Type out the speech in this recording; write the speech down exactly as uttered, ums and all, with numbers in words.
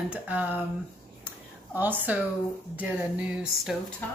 And um, also did a new stovetop.